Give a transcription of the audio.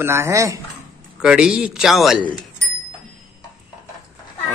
बना है कढ़ी चावल।